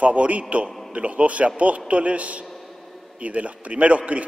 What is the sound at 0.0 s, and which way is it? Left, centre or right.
A man's voice, right.